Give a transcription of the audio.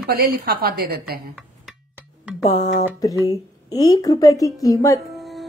पहले लिफाफा दे देते हैं। बाप रे, 1 रुपए की कीमत।